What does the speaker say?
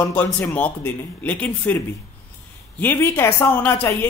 कौन कौन से मॉक देने, लेकिन फिर भी ये वीक ऐसा होना चाहिए।